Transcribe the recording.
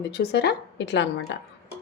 చూసారా, ఇట్లా అనమాట.